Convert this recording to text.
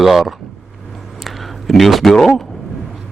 News bureau.